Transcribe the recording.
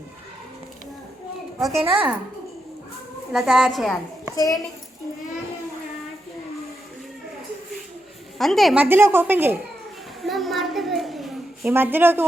ఓకేనా? ఇలా తయారు చేయాలి. చేయండి అంతే. మధ్యలోకి ఓపెన్ చేయి. ఈ మధ్యలోకి.